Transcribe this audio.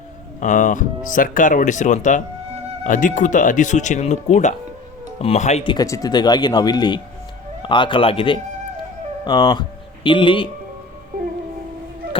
ಸರ್ಕಾರ ಹೊರಡಿಸಿರುವಂಥ ಅಧಿಕೃತ ಅಧಿಸೂಚನೆಯನ್ನು ಕೂಡ ಮಾಹಿತಿ ಖಚಿತತೆಗಾಗಿ ನಾವಿಲ್ಲಿ ಹಾಕಲಾಗಿದೆ. ಇಲ್ಲಿ.